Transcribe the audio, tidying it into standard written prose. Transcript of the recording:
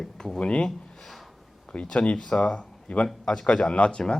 부분이 그 2024 이번 아직까지 안 나왔지만.